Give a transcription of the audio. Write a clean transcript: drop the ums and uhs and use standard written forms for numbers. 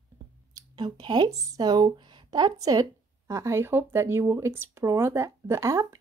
Okay, so that's it. I hope that you will explore the app.